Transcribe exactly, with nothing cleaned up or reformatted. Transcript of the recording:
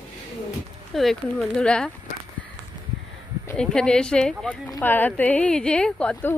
তো দেখুন বন্ধুরা, এখানে এসে পাড়াতে এই যে কত।